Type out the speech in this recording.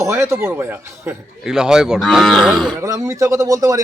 হয় তো বড় ভাইয়া। এগুলো হয় বড়। এখন আমি মিথ্যা কথা বলতে পারি।